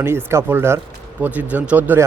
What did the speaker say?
Scaffolder 25 John, 14।